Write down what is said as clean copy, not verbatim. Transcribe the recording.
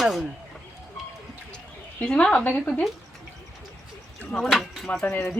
পিসিমা আপনাকে একটু দিন, মাথা নেড়ে।